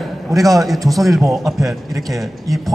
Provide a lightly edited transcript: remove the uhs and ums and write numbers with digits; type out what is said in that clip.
우리가 이 조선일보 앞에 이렇게 이.